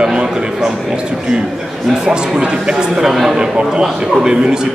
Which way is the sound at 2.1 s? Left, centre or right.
Right.